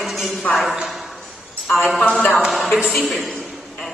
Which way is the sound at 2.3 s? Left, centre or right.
Centre.